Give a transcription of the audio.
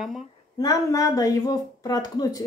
Нам надо его проткнуть.